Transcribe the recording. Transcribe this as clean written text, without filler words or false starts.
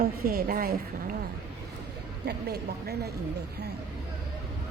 โอเคได้ค่ะ อยากเบรกบอกได้เลยอิงเบรกให้